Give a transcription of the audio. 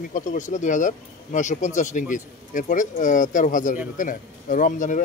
কত করছিল? 2950 রিঙ্গিত, এরপরে 13,000 রিঙ্গিত, তাই না? রমজানের।